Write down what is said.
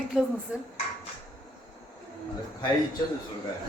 बघितलंच नसेल. खायची इच्छाच दुसरं काय.